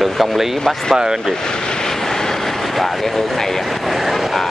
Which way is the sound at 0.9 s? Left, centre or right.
Right.